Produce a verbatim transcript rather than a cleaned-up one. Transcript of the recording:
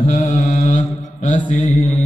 Asih.